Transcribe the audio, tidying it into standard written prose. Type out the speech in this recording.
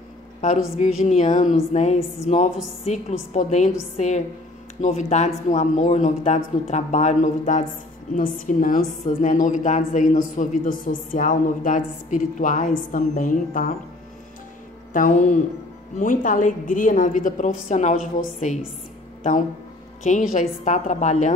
Para os virginianos, né? Esses novos ciclos podendo ser novidades no amor, novidades no trabalho, novidades nas finanças, né? Novidades aí na sua vida social, novidades espirituais também, tá? Então, muita alegria na vida profissional de vocês. Então, quem já está trabalhando,